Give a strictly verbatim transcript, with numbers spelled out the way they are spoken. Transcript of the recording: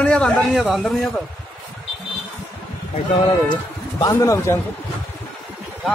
नहीं जाता, अंदर नहीं जाता, अंदर नहीं जाता। पैसा वाला बांध देना चांस।